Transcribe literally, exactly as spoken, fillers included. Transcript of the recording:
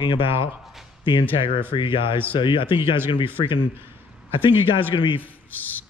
About the Integra for you guys. So you, I think you guys are gonna be freaking, I think you guys are gonna be